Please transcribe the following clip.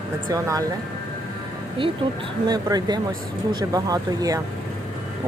Національне. І тут ми пройдемось, дуже багато є.